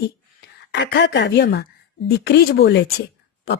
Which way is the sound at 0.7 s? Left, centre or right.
Left.